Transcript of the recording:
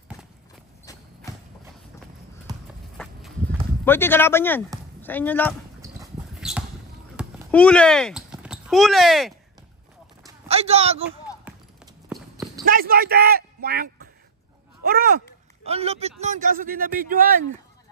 Boy, kalaban yan. Sa inyo lang. Huli! Huli! Ay, gago! Nice, Boy! Wank! Oro! Ang lupit nun, kaso di na videohan.